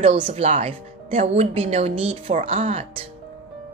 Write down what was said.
Of life, there would be no need for art.